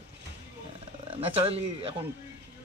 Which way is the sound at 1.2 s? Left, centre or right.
Right.